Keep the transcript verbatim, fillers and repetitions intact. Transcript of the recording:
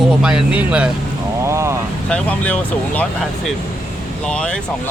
ไปนิ่งเลย อ๋อ ใช้ความเร็วสูง ร้อยแปดสิบ ร้อย สอง